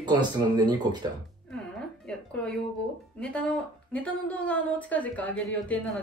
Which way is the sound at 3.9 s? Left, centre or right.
Centre.